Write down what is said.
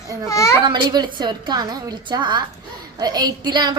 ഇപ്പൊ നമ്മൾ ഈ വിളിച്ചവർക്കാണ്, വിളിച്ച ആ എയ്ത്തിലാണ്.